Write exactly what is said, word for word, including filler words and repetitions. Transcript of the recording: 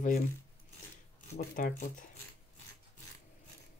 Вот так вот.